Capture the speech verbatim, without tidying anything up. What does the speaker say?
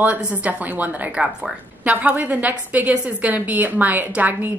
This is definitely one that I grab for. Now, probably the next biggest is gonna be my Dagne.